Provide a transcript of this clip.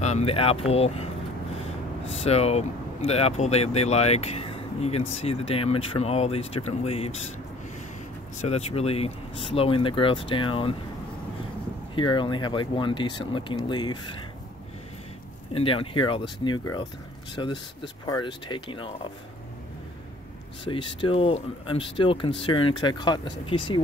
The apple. So the apple they like. You can see the damage from all these different leaves. So that's really slowing the growth down. Here I only have like one decent looking leaf. And down here all this new growth. So this part is taking off. So I'm still concerned because I caught this. If you see